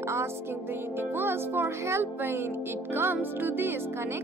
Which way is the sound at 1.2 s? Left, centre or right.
Right.